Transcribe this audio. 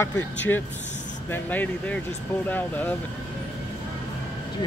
Chocolate chips that lady there just pulled out of the oven. Did you